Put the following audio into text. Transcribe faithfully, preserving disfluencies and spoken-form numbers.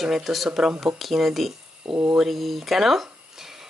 Ci metto sopra un pochino di origano.